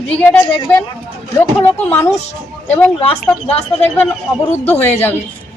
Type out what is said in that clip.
ব্রিগেডে দেখবেন লক্ষ লক্ষ মানুষ এবং রাস্তা রাস্তা দেখবেন অবরুদ্ধ হয়ে যাবে।